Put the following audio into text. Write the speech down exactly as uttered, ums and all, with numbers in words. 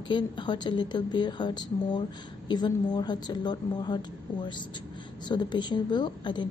Okay, hurts a little bit, hurts more, even more, hurts a lot more, hurts worst. So the patient will identify.